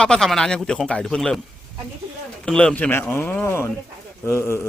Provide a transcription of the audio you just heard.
ป้าทำมานานยังก๋วยเตี๋ยวโครงไก่หรือเพิ่งเริ่ม อันนี้เพิ่งเริ่ม เพิ่งเริ่มใช่ไหมอ๋อ เออเออเออ